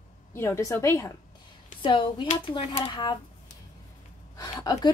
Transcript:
disobey him. So we have to learn how to have a good